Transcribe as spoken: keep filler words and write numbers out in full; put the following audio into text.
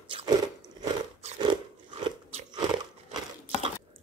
(no speech)